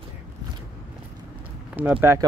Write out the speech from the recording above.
I'm gonna back up.